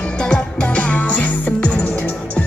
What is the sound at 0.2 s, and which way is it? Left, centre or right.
Music, centre.